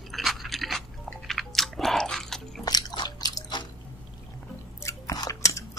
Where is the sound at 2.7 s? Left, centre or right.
Left.